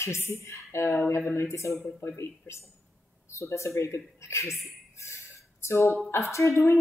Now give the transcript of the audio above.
Accuracy, we have a 97.58%. So that's a very good accuracy. So after doing